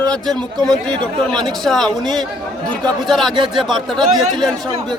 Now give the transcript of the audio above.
রাজ্যের মুখ্যমন্ত্রী ডক্টর মানিক সাহা উনি দুর্গাপূজার আগে যে বার্তাটা দিয়েছিলেন।